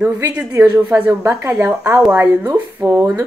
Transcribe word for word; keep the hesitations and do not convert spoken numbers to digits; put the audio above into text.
No vídeo de hoje eu vou fazer um bacalhau ao alho no forno.